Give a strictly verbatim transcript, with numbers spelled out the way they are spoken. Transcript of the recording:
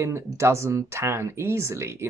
Doesn't tan easily.